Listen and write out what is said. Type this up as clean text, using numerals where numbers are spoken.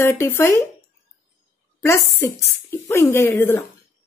35 plus 6. இப்போ இங்க எழுதலாம்.